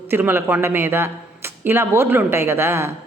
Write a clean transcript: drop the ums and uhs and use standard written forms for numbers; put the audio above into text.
తిరుమల కొండ మీద ఇలా బోర్డులు ఉంటాయి కదా.